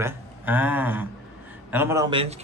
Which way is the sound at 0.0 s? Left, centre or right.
Centre.